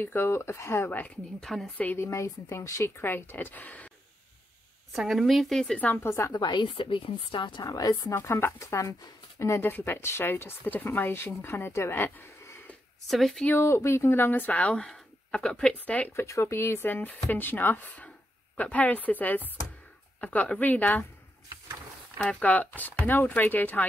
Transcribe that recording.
Google of her work and you can kind of see the amazing things she created. So I'm going to move these examples out of the way so that we can start ours, and I'll come back to them in a little bit to show just the different ways you can kind of do it. So if you're weaving along as well, I've got a Pritt stick which we'll be using for finishing off. I've got a pair of scissors, I've got a ruler, I've got an old radio tie.